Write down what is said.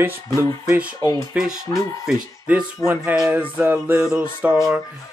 Fish, blue fish, old fish, new fish. This one has a little star.